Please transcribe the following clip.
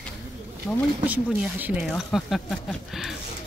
너무 이쁘신 분이 하시네요.